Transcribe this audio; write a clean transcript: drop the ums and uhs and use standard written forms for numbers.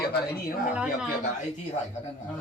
กี่ยวกับไอ้นี่นะเกี่ยวกับไอ้ที่ใส่เขานั่นมา